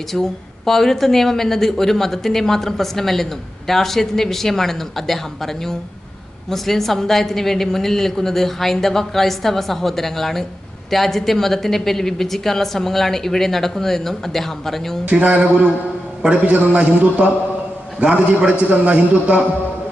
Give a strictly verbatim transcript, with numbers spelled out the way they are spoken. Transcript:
പൗരത്വ നിയമം എന്നത് ഒരു മതത്തിന്റെ മാത്രം പ്രശ്നമല്ലെന്നും രാഷ്ട്രീയത്തിന്റെ വിഷയമാണെന്നും അദ്ദേഹം പറഞ്ഞു. മുസ്ലിം സമുദായത്തിന് വേണ്ടി മുന്നിൽ നിൽക്കുന്നത് ഹൈന്ദവ, ക്രൈസ്തവ സഹോദരങ്ങളാണ്. രാജ്യത്തെ മതത്തിന്റെ പേരിൽ വിഭജിക്കാനുള്ള ശ്രമങ്ങളാണ് ഇവിടെ നടക്കുന്നതെന്നും അദ്ദേഹം പറഞ്ഞു. ശ്രീനാരായണ ഗുരു പഠിപ്പിച്ചു തന്ന ഹിന്ദുത്വ, ഗാന്ധിജി പഠിച്ചു തന്ന ഹിന്ദുത്വ.